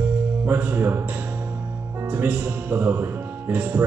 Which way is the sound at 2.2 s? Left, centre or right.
Right.